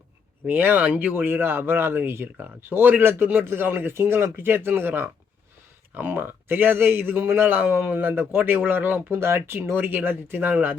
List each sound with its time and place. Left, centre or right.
0.4 s a man's voice: right